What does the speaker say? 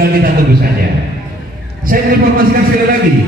Kita tunggu saja. Saya informasikan sekali lagi.